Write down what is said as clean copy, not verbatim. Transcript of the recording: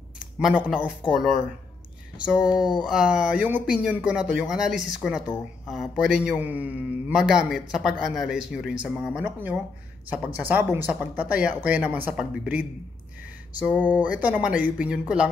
Manok na off color. So, yung opinion ko na to, yung analysis ko na to, pwede nyong magamit sa pag-analyze nyo rin sa mga manok nyo, sa pagsasabong, sa pagtataya, o kaya naman sa pagbibreed. So, ito naman ay opinion ko lang.